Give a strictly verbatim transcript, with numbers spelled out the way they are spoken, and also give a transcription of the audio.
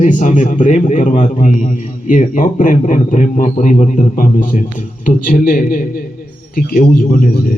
સામે પ્રેમ કરવાથી એ અપ્રેમ પણ પ્રેમમાં પરિવર્તન પામે છે. તો છેલ્લે કંઈક એવું જ બને છે.